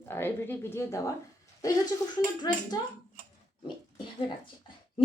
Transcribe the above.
Everyday video দেওয়ার। তো এই হচ্ছে খুব সুন্দর ড্রেসটা, আমি এভাবে রাখছি।